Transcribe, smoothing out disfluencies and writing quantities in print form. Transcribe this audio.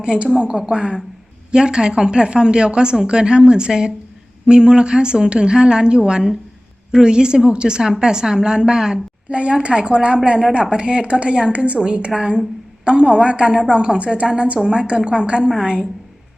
เพียงชั่วโมงกว่าๆ ยอดขายของแพลตฟอร์มเดียวก็สูงเกิน 50,000 เซต มีมูลค่าสูงถึง 5 ล้านหยวน หรือ 26.383 ล้านบาท และยอดขายโคลาแบรนด์ระดับประเทศก็ทะยานขึ้นสูงอีกครั้ง ต้องบอกว่าการรับรองของเซอร์จ้านนั้นสูงมากเกินความคาดหมาย